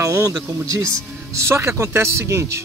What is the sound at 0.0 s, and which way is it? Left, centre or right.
Speech, right.